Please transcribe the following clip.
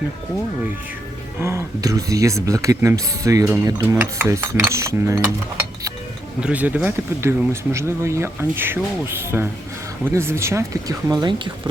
Чесниковий. Друзі, є з блакитним сиром. Я думаю, це смачний. Друзі, давайте подивимось, можливо, є анчоуси. Вони зазвичай в таких маленьких.